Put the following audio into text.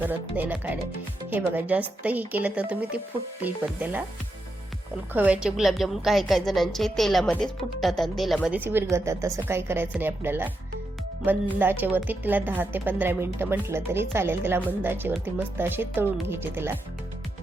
करत नाही ना काय नाही. हे बघा, जास्तही केलं तर तुम्ही ते फुटतील पण त्याला. पण खव्याचे गुलाबजामुन काही काही जणांचे तेलामध्येच फुटतात आणि तेलामध्येच विरघळतात. तसं काही करायचं नाही आपल्याला. मंद आचेवरती त्याला 10 ते 15 मिनटं म्हटलं तरी चालेल. त्याला मंद आचेवरती मस्त असे तळून घ्यायचे त्याला.